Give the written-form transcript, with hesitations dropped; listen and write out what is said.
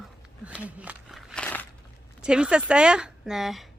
재밌었어요? 네.